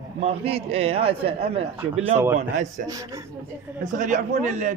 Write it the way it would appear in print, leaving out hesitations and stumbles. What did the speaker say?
ماخذين إيه هاي هم احكي بال long bone. هسه خلي يعرفون.